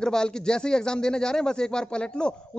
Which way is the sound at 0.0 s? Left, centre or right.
Centre.